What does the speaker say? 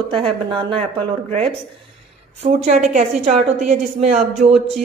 होता है बनाना, एप्पल और ग्रेप्स। फ्रूट चाट एक ऐसी चाट होती है जिसमें आप जो